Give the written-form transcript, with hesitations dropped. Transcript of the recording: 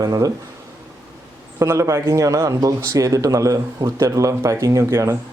പറയുന്നത്. ഇപ്പം നല്ല പാക്കിംഗ് ആണ്. അൺബോക്സ് ചെയ്തിട്ട് നല്ല വൃത്തിയായിട്ടുള്ള പാക്കിംഗ് ഒക്കെയാണ്.